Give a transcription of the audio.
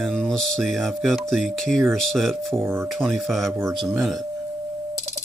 And let's see, I've got the keyer set for 25 words a minute.